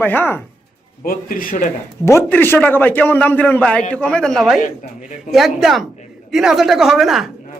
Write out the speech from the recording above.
ভাই? হ্যাঁ, 3200 টাকা। 3200 টাকা ভাই, কেমন দাম দিলেন ভাই? একটু কমে দেন না ভাই। একদম, এটা একদম 3000 টাকা হবে না? না।